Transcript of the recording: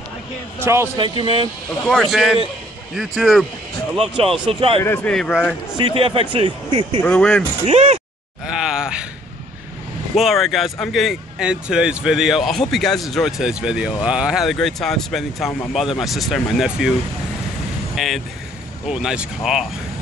Charles, thank you, man. Of course, man. It. YouTube. I love Charles. Subscribe. Very nice meeting you, brother. CTFXC. For the win. Yeah. Well, all right, guys, I'm going to end today's video. I hope you guys enjoyed today's video. I had a great time spending time with my mother, my sister, and my nephew. And, oh, nice car.